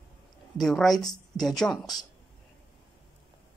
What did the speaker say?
They write their junks.